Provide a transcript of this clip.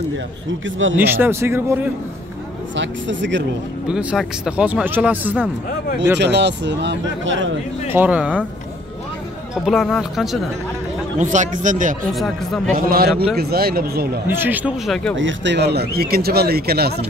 Ho'kiz bolalar. Nechta sigir bor ya? 8 ta sigir bor. Bugun 8 ta. Hozir mana uchalasi sizdanmi? Bu uchalasi, mana bu qora. Qora, ha? Xo'p, bular narxi qanchadan? 18 dan deyapti. 18 dan baholanyapti. Ho'kiz, ayla buzovlar. Nechinchi tug'ish aka bu? Ikkita bolalar. Ikkinchi bola ikkalasi.